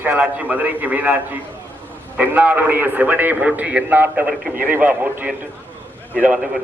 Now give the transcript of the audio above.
விசாலாட்சி, மதுரைக்கு மீனாட்சி, தென்னாடுடைய சிவனே போற்றி, எந்நாட்டவர்க்கும் இறைவா போற்றி என்று இதை வந்து.